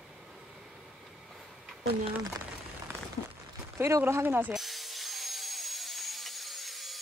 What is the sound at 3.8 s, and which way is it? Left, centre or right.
Speech, right.